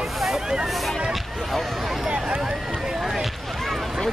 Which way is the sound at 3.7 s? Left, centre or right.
Centre.